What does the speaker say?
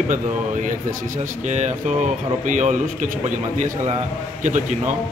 Επίπεδο η έκθεσή σας και αυτό χαροποιεί όλους και τους επαγγελματίες αλλά και το κοινό.